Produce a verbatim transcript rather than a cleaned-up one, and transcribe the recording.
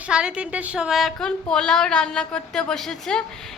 সাড়ে তিনটের সময় এখন পোলাও রান্না করতে বসেছে।